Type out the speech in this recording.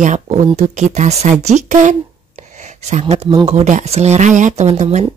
Siap untuk kita sajikan. Sangat menggoda selera ya teman-teman.